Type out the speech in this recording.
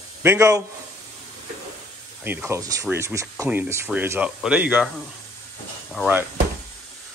Bingo. I need to close this fridge. We clean this fridge up. Oh, there you go. All right.